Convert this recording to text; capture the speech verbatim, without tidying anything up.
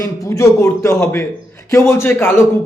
পুজো করতে হবে, কেউ বলছে কালো।